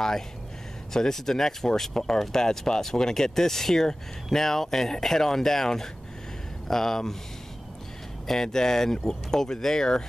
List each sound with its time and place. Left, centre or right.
0.9 s speech: centre
8.3 s speech: centre